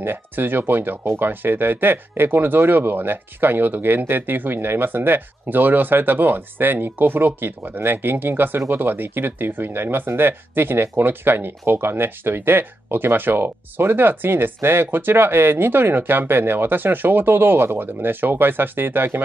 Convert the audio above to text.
ね、通常ポイントは交換していただいて、この増量分はね、期間用途限定っていう風になりますんで、増量された分はですね、日光フロッキーとかでね、現金化することができるっていう風になりますんで、ぜひね、この機会に交換ね、しといておきましょう。それでは次にですね、こちら、ニトリのキャンペーンね、私のショート動画とかでもね、紹介させていただきま